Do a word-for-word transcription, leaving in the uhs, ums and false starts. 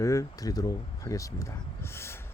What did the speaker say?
드리도록 하겠습니다.